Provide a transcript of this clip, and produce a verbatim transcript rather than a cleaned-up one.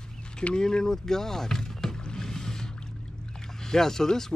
Communion with God. Yeah, so this